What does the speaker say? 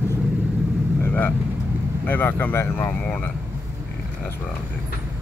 Maybe I'll come back tomorrow morning. Yeah, that's what I'll do.